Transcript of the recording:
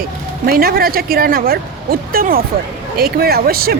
महिनाभराच्या किराणावर उत्तम ऑफर. एक वेळ अवश्य.